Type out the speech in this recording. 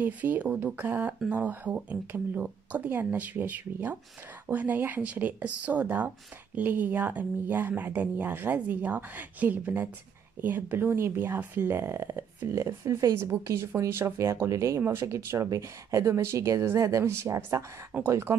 في ودوكا نروحو نكملو قضياننا شوية شوية. وهنايا حنشري الصودا اللي هي مياه معدنية غازية للبنات يهبلوني بها في الفيسبوك، يشوفوني نشرب فيها يقولوا لي ما واش راكي تشربي، هادو ماشي غازوز، هذا ماشي عفسه. نقول لكم.